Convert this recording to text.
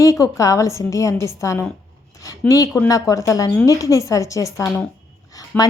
నీకు కావలసింది అందిస్తాను. నీకున్న కొరతలన్నిటినీ సరిచేస్తాను.